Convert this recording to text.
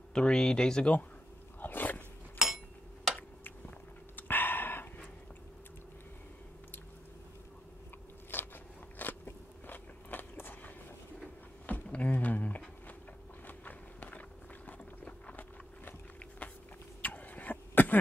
3 days ago.